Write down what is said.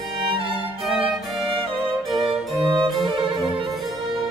(no speech)